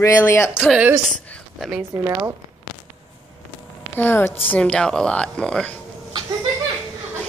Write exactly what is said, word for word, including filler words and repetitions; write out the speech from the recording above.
Really up close. Let me zoom out. Oh, it's zoomed out a lot more.